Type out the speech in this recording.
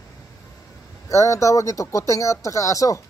Ano tawag nito? Kuting at saka aso.